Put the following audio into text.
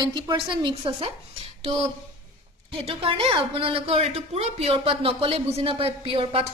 20% mix আছে। তো সেইটো কাৰণে আপোনালোকৰ এইটো পূৰা পিয়ৰ পাট, নক'লে বুজি নাপায় পিয়ৰ পাট।